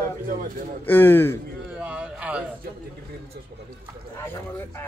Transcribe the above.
Eh.